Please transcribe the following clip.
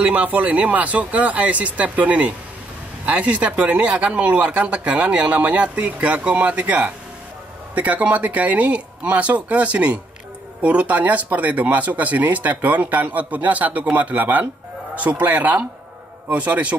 5 volt ini masuk ke IC step down ini. IC step down ini akan mengeluarkan tegangan yang namanya 3,3. 3,3 ini masuk ke sini. Urutannya seperti itu, masuk ke sini step down dan outputnya 1,8. Suplai RAM, oh sorry,